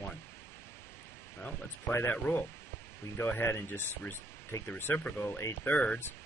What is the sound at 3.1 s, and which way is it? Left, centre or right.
Speech, left.